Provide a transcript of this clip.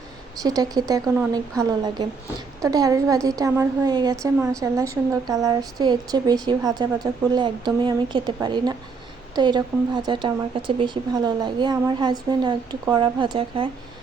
সেটা খেতে এখন অনেক ভালো লাগে। তো ঢ্যাঁড়স ভাজিটা আমার হয়ে গেছে, মাশাআল্লাহ সুন্দর কালার আসছে। এর চেয়ে বেশি ভাজা ভাজা করলে একদমই আমি খেতে পারি না, তো এরকম ভাজাটা আমার কাছে বেশি ভালো লাগে। আমার হাজব্যান্ড একটু কড়া ভাজা খায়।